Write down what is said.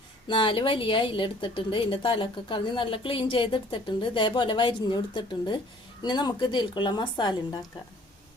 4 വലിയ അയില എടുത്തിട്ടുണ്ട്. ഇതിന്റെ തലൊക്കെ കളഞ്ഞ് നല്ല ക്ലീൻ ചെയ്തെടുത്തിട്ടുണ്ട്. ഇതേപോലെ വരിഞ്ഞെടുത്തിട്ടുണ്ട്. ഇനി നമുക്ക് ഇതിലേക്കുള്ള മസാല ഉണ്ടാക്കാം.